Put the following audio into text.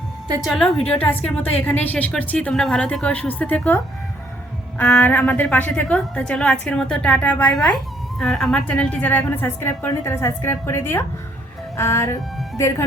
তো চলো ভিডিওটা আজকের মতো এখানেই শেষ করছি। তোমরা ভালো থেকো, সুস্থ থেকো, আর আমাদের পাশে থেকো। তো চলো আজকের মতো tata, bye bye. আর আমার চ্যানেলটি যারা এখনো সাবস্ক্রাইব করেনি তারা সাবস্ক্রাইব করে দিও। আর 1.5 ঘন্টা।